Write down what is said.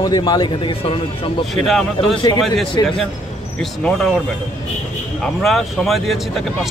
মধ্যে মাল এখান থেকে সরানো সম্ভব? সেটা আমরা তাদের সময় দিয়েছি। দেখেন, it's not our matter. আমরা সময় দিয়েছি তাকে 5।